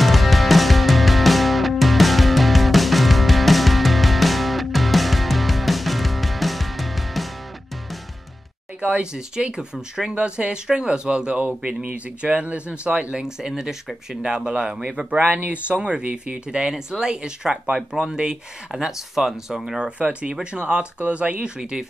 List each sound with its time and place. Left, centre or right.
0.0 s music: centre
8.8 s speech: centre
15.1 s speech: right; by 19.9 s centre
20.0 s speech: right
21.5 s speech: centre